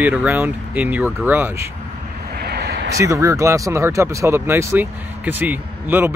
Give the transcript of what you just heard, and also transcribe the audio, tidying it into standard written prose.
It around in your garage. See the rear glass on the hardtop is held up nicely. You can see a little